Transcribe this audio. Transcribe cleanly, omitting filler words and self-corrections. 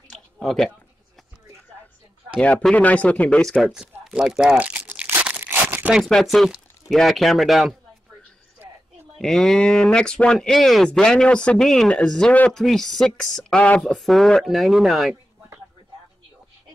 Okay. Yeah, pretty nice looking base cards. Like that. Thanks, Betsy. Yeah, camera down. And next one is Daniel Sedin, 036 of 499.